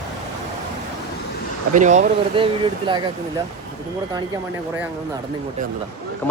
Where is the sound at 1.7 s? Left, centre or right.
Right.